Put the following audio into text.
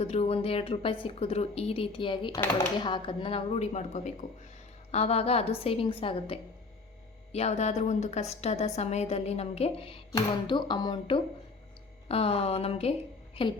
ಸಿಕ್ಕಿದ್ರು, 1-2 ರೂಪಾಯಿ ಸಿಕ್ಕಿದ್ರು ಈ ರೀತಿಯಾಗಿ ಅದರೊಳಗೆ ಹಾಕೋದನ್ನ ನಾವು ರೂಢಿ ಮಾಡ್ಕೋಬೇಕು. ಆವಾಗ ಅದು ಸೇವಿಂಗ್ಸ್ ಆಗುತ್ತೆ. ಯಾವುದಾದ್ರೂ ಒಂದು ಕಷ್ಟದ ಸಮಯದಲ್ಲಿ ನಮಗೆ ಈ ಒಂದು ಅಮೌಂಟು ನಮಗೆ ಹೆಲ್ಪ್.